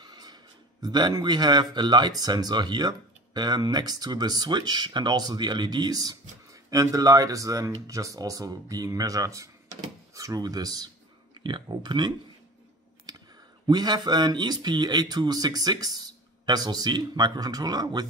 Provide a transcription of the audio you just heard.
Then we have a light sensor here next to the switch and also the LEDs. And the light is then just also being measured through this here opening. We have an ESP8266 SoC microcontroller with